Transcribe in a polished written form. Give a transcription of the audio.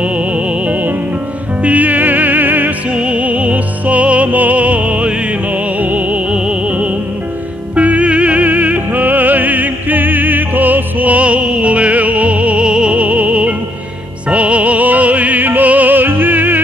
Jeesus sama aina on. Pyhäin kiitos laulelon, aina.